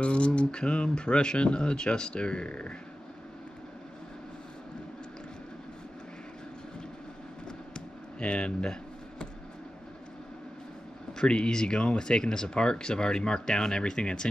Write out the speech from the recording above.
Compression adjuster. And pretty easy going with taking this apart because I've already marked down everything that's in.